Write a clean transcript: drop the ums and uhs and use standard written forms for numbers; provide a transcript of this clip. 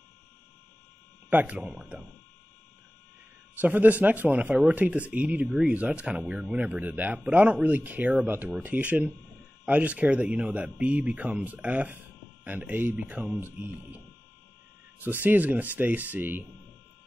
Back to the homework though. So for this next one, if I rotate this 80 degrees, that's kind of weird. We never did that, but I don't really care about the rotation. I just care that you know that B becomes F and A becomes E. So C is going to stay C.